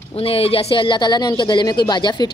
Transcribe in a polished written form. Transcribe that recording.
उन्हें जैसे अल्लाह ताला ने उनके गले में कोई बाजा फिट।